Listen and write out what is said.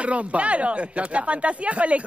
Rompa. Claro, la fantasía colectiva.